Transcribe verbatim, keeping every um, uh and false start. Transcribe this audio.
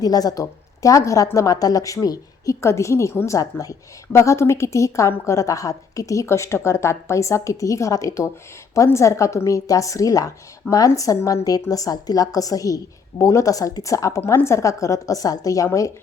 दिला जातो त्या घरातनं माता लक्ष्मी ही कधीही निघून जात नाही. बघा, तुम्ही कितीही काम करत आहात, कितीही कष्ट करतात, पैसा कितीही घरात येतो, पण जर का तुम्ही त्या स्त्रीला मान सन्मान देत नसाल, तिला कसंही बोलत असाल, तिचा अपमान जर का करत असाल, तर यामुळे.